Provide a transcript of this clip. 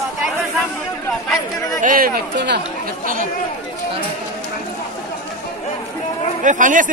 এই।